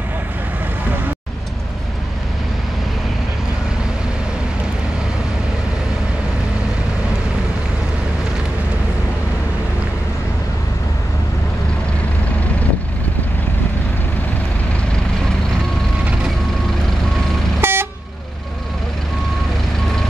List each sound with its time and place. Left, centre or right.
17.6 s vehicle: right